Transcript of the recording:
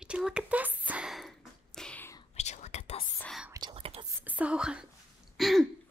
Would you look at this? Would you look at this? Would you look at this? So,